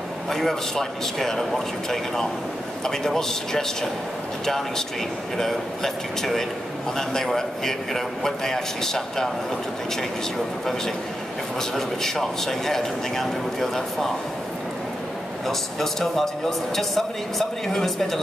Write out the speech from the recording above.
Are you ever slightly scared of what you've taken on? I mean, there was a suggestion that Downing Street, left you to it, and then they were, when they actually sat down and looked at the changes you were proposing, it was a little bit shocked, saying, hey, I didn't think Andrew would go that far. You're still, Martin, you're just somebody who has spent a